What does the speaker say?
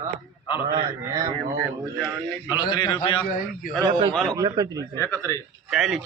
હાલો, 30 રૂપિયા. હાલો, 31. 31. 40.